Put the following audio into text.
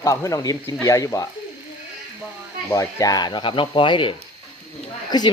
ตองคือน้องดิมกินเบียร์อยู่บ่ บ่จ้าเนาะครับ น้องปอยดิ คือสิ